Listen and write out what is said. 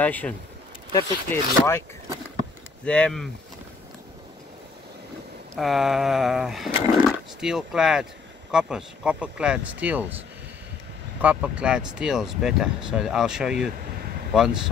Typically like them steel clad coppers, copper clad steels, copper clad steels better. So I'll show you once.